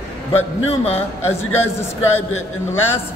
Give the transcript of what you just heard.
But Nooma, as you guys described it in the last